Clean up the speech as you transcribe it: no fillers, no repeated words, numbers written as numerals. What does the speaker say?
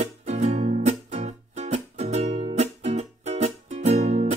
(no speech)